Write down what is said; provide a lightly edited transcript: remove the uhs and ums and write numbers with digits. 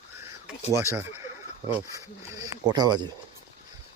কুয়াশা। ও, কটা বাজে?